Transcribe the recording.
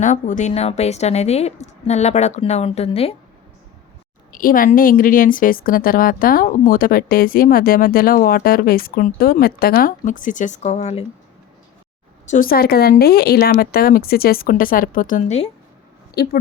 పుదీనా పేస్ట్ అనేది నల్లపడకుండా ఉంటుంది. ఇవన్నీ ఇంగ్రీడియంట్స్ వేసుకున్న తర్వాత మూత పెట్టేసి మధ్య మధ్యలో వాటర్ వేసుకుంటూ మెత్తగా మిక్సీ చేసుకోవాలి. చూసారు కదండి, ఇలా మెత్తగా మిక్సీ చేసుకుంటే సరిపోతుంది. ఇప్పుడు.